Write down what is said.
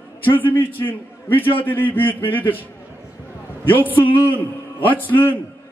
Çözümü için mücadeleyi büyütmelidir. Yoksulluğun, açlığın,